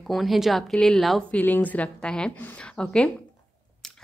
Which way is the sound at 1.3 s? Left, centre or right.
Left.